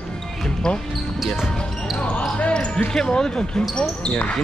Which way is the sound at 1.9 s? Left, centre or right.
Left.